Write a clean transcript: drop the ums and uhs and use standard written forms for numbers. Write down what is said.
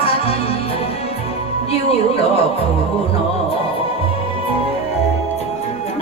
流路の。